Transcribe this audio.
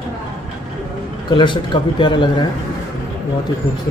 Colour set काफ़ी प्यारा लग रहा है, बहुत ही खूबसूरत।